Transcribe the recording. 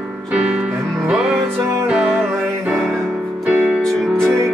And words are all I have to take.